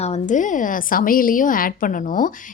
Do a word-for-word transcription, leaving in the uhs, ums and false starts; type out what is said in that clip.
நான் வந்து சமையலையும் ஆட் பண்ணணும்.